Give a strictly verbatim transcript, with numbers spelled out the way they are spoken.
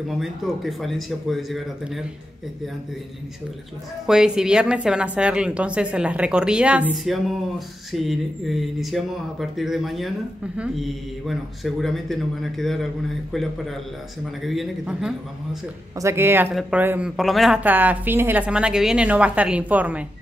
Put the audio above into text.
Momento o qué falencia puede llegar a tener este, antes del inicio de las clases. Jueves y viernes se van a hacer entonces las recorridas. Iniciamos, sí, iniciamos a partir de mañana uh-huh. y bueno, seguramente nos van a quedar algunas escuelas para la semana que viene que también uh-huh. lo vamos a hacer. O sea que hasta, por, por lo menos hasta fines de la semana que viene no va a estar el informe.